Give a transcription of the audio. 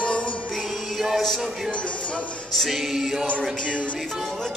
O B, you're so beautiful. C, you're a cutie full of.